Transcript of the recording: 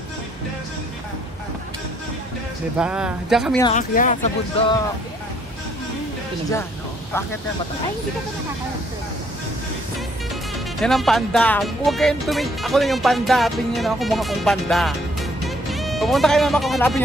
Diba? Diyan kami aakyat sa bundok. Diyan, no? Paakyat yan, pataas. Ay, hindi ka ba nakakahanap? Yan ang panda. Huwag kayong tumingin. Ako na yung panda. Tingnan niyo na ako mukha kong panda. Pumunta kayo na makuhanapin.